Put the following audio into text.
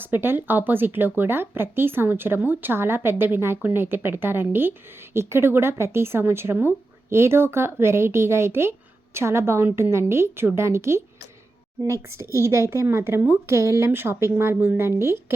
Hospital ఆపోజిట్లో కూడా ప్రతి సంవత్సరము చాలా పెద్ద వినాయకుడిని అయితే పెడతారండి. ఇక్కడ కూడా ప్రతి సంవత్సరము ఏదో ఒక వెరైటీగా అయితే చాలా బాగుంటుందండి చూడ్డానికి. నెక్స్ట్ ఇదైతే మాత్రము KLM shopping mall ముందండి.